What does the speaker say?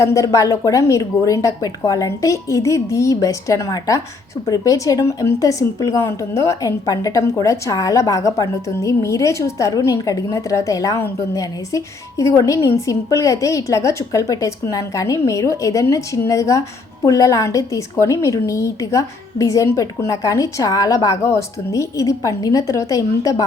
సందర్భాల్లో కూడా మీరు గోరింటాకు పెట్టుకోవాలంటే ఇది the best అనమాట. సో ప్రిపేర్ చేయడం ఎంత సింపుల్గా ఉంటుందో అండ్ పండటం కూడా చాలా బాగా పండుతుంది. మీరే చూస్తారు నేను కడిగిన తర్వాత ఎలా ఉంటుంది అనేసి. ఇదిగోండి, నేను సింపుల్గా అయితే ఇట్లాగా చుక్కలు పెట్టేసుకున్నాను. కానీ మీరు ఏదైనా చిన్నదిగా పుల్ల లాంటిది తీసుకొని మీరు నీట్గా డిజైన్ పెట్టుకున్నా కానీ చాలా బాగా వస్తుంది. ఇది పండిన తర్వాత ఎంత